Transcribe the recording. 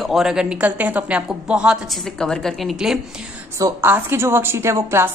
और अगर निकलते हैं तो अपने आप को बहुत अच्छे से कवर करके निकले। सो आज की जो वर्कशीट है वो क्लास